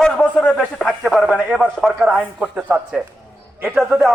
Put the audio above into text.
10 বছরের বেশি থাকতে পারবে না। এবার সরকার আইন করতে চাচ্ছে, এটা যদি।